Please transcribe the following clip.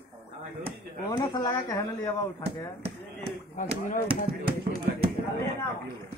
ओने से लगा के हेने लिया उठा के। उठा।